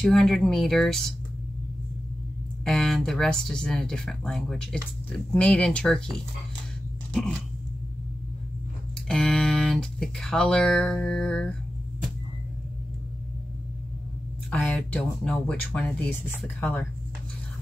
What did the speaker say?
200 meters, and the rest is in a different language. It's made in Turkey. And the color, I don't know which one of these is the color.